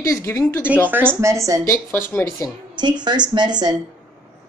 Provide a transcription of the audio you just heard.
It is giving to the doctor. Take First medicine. Take first medicine. Take first medicine.